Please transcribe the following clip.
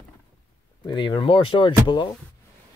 With even more storage below.